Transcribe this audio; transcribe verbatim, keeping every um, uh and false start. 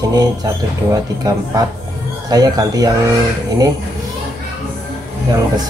Ini satu dua tiga empat. Saya ganti yang ini, yang besar.